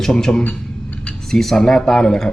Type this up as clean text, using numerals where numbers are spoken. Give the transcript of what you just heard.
ชมสีสันหน้าตาหน่อยนะครับ